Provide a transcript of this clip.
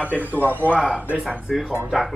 เต็มตัวเพราะว่าได้สั่งซื้อของจาก